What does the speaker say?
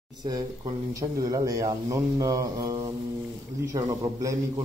Se con l'incendio della Lea non, lì c'erano problemi con